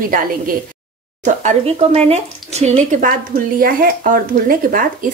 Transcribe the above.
डालेंगे। तो अरबी को मैंने छीलने के बाद धुल लिया है और धुलने के बाद इस